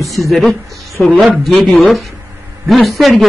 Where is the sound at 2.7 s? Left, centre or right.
Centre.